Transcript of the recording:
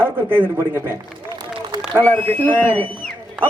அவருக்கு ஒரு கைதட்டு போடுங்க. நல்லா இருக்கு. சூப்பர்.